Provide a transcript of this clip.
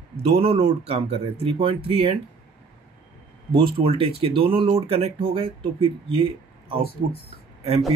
दोनों लोड काम कर रहे हैं, 3.3 and boost voltage के दोनों लोड कनेक्ट हो गए, तो फिर ये आउटपुट